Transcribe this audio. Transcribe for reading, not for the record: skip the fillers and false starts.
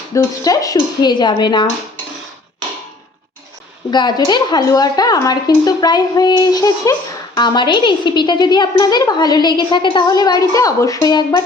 দুধটা শুকিয়ে যাবে না। গাজরের হালুয়াটা আমার কিন্তু প্রায় হয়ে এসেছে। আমার এই রেসিপিটা যদি আপনাদের ভালো লেগে থাকে তাহলে বাড়িতে অবশ্যই একবার।